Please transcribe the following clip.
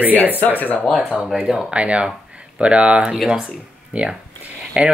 See, it sucks because I want to tell him, but I don't. I know. But you guys will see. Yeah. Anyway.